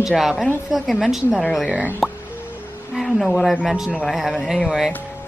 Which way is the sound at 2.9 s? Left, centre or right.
Centre.